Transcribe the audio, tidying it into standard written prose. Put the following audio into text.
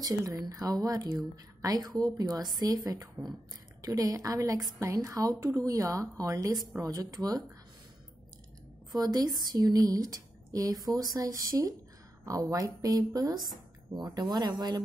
Children, how are you? I hope you are safe at home. Today I will explain how to do your holidays project work. For this you need A4 size sheet or white papers, whatever available.